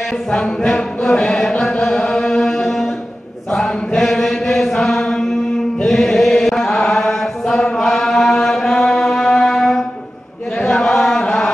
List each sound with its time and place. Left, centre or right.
0.3 s chant: centre